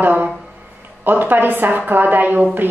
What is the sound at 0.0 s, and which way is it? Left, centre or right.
A woman's voice, right.